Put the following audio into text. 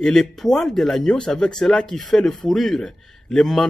Et les poils de l'agneau, c'est avec cela qui fait le fourrure, les.